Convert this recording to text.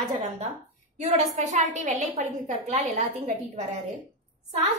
ஷாஜகான் தான். இவரோட ஸ்பெஷாலிட்டி வெள்ளை பளிங்கு கற்களால் எல்லாத்தையும் கட்டிட்டு வராரு.